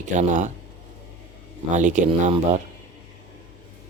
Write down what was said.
ঠিকানা, মালিকের নাম্বার।